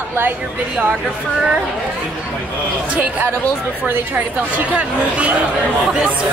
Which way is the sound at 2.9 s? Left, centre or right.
Right.